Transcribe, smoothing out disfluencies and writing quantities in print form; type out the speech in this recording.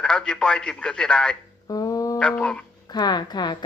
เฮาสิปล่อยถิ่มก็เสียดาย โอ้ ครับผม ค่ะ ค่ะ